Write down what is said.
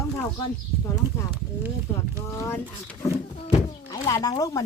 รองเท้าก่อน ถอดรองเท้า เออ ถอดก่อน อ่ะ ไอ้หลานนั่งลงมา